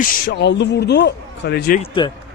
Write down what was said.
Aldı vurdu. Kaleciye gitti.